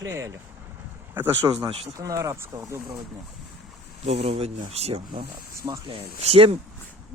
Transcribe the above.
Леля. Это что значит? Это на арабского доброго дня. Доброго дня всем, да? Смахляли. Всем.